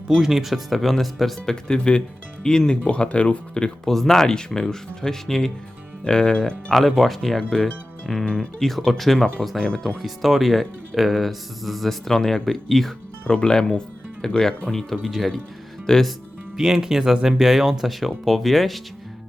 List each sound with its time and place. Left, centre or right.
0.1 s speech: centre
1.6 s speech: left
2.8 s speech: left
3.8 s speech: centre
7.0 s speech: centre
8.2 s speech: centre
8.6 s speech: centre
9.6 s speech: left
9.8 s speech: centre
13.2 s speech: left; by 15.3 s centre
15.9 s speech: centre
16.6 s speech: centre